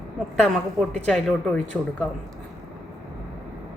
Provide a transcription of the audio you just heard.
മുട്ട നമുക്ക് പൊട്ടിച്ച് അതിലോട്ട് ഒഴിച്ചു കൊടുക്കാം.